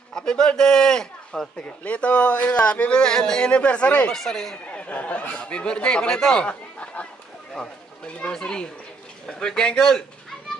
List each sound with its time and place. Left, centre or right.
0.1 s a man's voice: centre
1.6 s speech: left
4.1 s speech: centre
4.7 s speech: left
8.2 s speech: centre